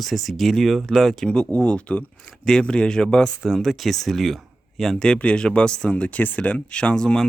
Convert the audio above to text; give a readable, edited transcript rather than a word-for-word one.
Sesi geliyor. Lakin bu uğultu debriyaja bastığında kesiliyor. Yani debriyaja bastığında kesilen şanzıman.